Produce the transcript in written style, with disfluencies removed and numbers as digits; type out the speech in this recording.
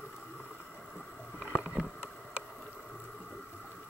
(no speech)